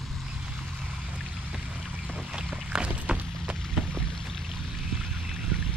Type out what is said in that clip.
(no speech)